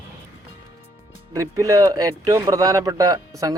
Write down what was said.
ഡ്രിപ്പിൽ ഏറ്റവും പ്രധാനപ്പെട്ട സംഗതി.